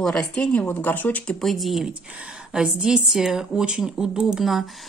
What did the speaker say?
Растение вот в горшочке P9. Здесь очень удобно.